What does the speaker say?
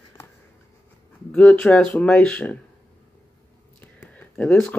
Good transformation. And this